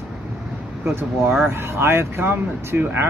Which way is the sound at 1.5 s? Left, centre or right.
Right.